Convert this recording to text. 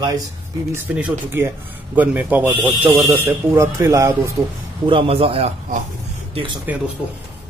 Guys PBs finish हो चुकी है, गन में पावर बहुत ज़बरदस्त है, पूरा थ्रिल आया दोस्तों, पूरा मज़ा आया। आप देख सकते हैं दोस्तों।